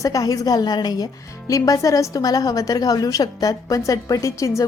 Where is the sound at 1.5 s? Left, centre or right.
Left.